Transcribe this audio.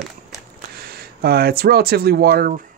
It's relatively water.